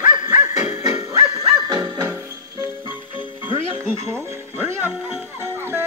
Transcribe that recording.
Hurry up, Bufo. Hurry up.